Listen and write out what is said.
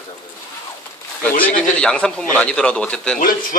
그러니까 지금 현재 양산품은 아니더라도 어쨌든 원래.